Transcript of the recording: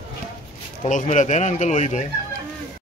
पड़ोस में रहते हैं ना अंकल, वही थे।